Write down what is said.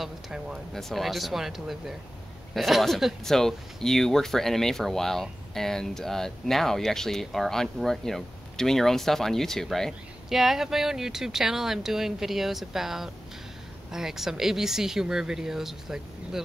Love with Taiwan. That's so And I just wanted to live there. That's so awesome. So you worked for NMA for a while, and now you actually are on, doing your own stuff on YouTube, right? Yeah, I have my own YouTube channel. I'm doing videos about like some ABC humor videos with like little